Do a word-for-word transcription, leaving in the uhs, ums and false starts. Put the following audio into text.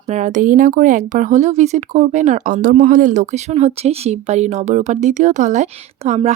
আপনারা দেরি না করে একবার হলেও ভিজিট করবেন। আর অন্দরমহলের লোকেশন হচ্ছে শিববাড়ি নবরূপার দ্বিতীয় তলায়। তো আমরা।